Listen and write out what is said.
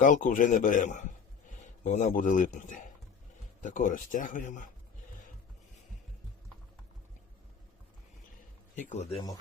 Калку вже не беремо, бо вона буде липнути. Тако розтягуємо і кладемо.